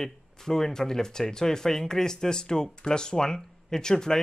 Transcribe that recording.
It flew in from the left side. So if I increase this to +1, it should fly